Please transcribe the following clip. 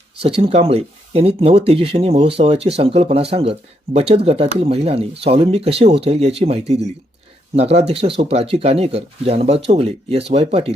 सचिन कांबळे यांनी नवतेजस्विनी महोत्सवाची संकल्पना सांगत बचत गटातील महिलांनी स्वावलंबी कसे होता येईल याची माहिती दिली. नगराध्यक्ष सौ प्राची कानेकर, जानबा चौगले, SY Patil.